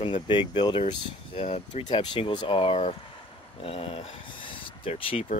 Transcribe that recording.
From the big builders, 3-tab shingles are they're cheaper.